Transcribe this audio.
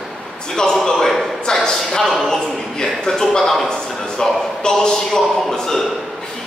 只是告诉各位，在其他的模组里面，在做半导体制程的时候，都希望碰的是 P。